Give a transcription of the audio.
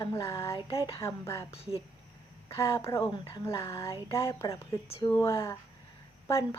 ทั้งหลายได้ทำบาปผิด ข้าพระองค์ทั้งหลายได้ประพฤติชั่ว บรร